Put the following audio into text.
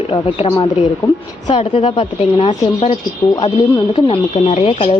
வைக்கிற மாதிரி இருக்கும். ஸோ அடுத்ததாக பார்த்துட்டிங்கன்னா செம்பருத்தி பூ, அதுலேயும் வந்துட்டு நமக்கு நிறைய கலர்ஸ்.